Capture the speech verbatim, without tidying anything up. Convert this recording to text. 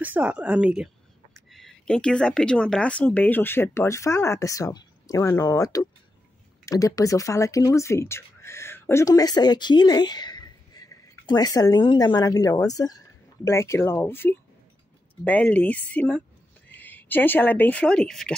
Pessoal, amiga. Quem quiser pedir um abraço, um beijo, um cheiro, pode falar, pessoal. Eu anoto e depois eu falo aqui nos vídeos. Hoje eu comecei aqui, né, com essa linda, maravilhosa Black Love, belíssima. Gente, ela é bem florífica.